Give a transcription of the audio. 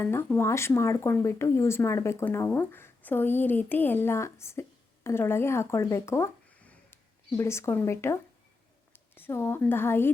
Wash ಮಾಡ್ಕೊಂಡ್ಬಿಟ್ಟು use ಮಾಡಬೇಕು ನಾವು. ಸೊ ಈ ರೀತಿ ಎಲ್ಲ ಅದರೊಳಗೆ ಹಾಕ್ಕೊಳ್ಬೇಕು ಬಿಡಿಸ್ಕೊಂಡ್ಬಿಟ್ಟು. ಸೊ ಒಂದು 5.